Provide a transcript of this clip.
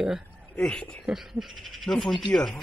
Echt? Nur von dir.